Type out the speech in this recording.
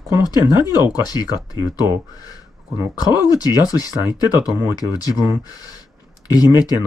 この点何がおかしいかっていうと、この川口康さん言ってたと思うけど、自分、愛媛県の